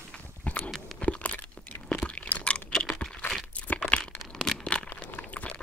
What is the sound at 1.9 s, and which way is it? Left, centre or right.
Crunch, left.